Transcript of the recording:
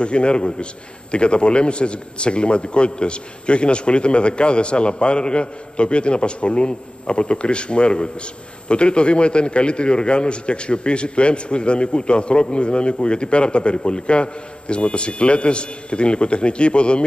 Έργο της, την καταπολέμηση της εγκληματικότητας και όχι να ασχολείται με δεκάδες άλλα πάρεργα τα οποία την απασχολούν από το κρίσιμο έργο της. Το τρίτο βήμα ήταν η καλύτερη οργάνωση και αξιοποίηση του έμψυχου δυναμικού, του ανθρώπινου δυναμικού, γιατί πέρα από τα περιπολικά, τις μοτοσυκλέτες και την υλικοτεχνική υποδομή.